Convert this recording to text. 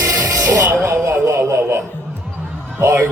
와, 와, 와, 와, 와, 와. 아, 이거.